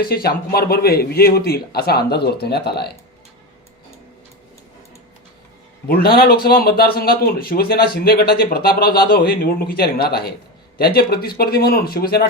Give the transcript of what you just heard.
श्यामकुमार बर्वे विजयी होतील असा अंदाज वर्तवण्यात आला आहे. बुलढाणा लोकसभा मतदारसंघातून शिवसेना शिंदे गटाचे प्रतापराव जाधव हे निवडणुकीच्या रिंगणात आहेत. त्यांचे प्रतिस्पर्धी म्हणून शिवसेना.